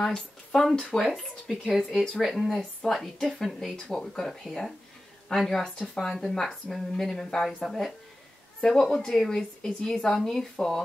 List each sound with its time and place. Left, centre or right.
0.0 s a woman's voice: centre
5.8 s a woman's voice: centre